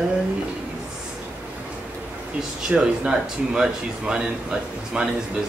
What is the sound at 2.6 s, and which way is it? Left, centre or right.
A man's voice, centre.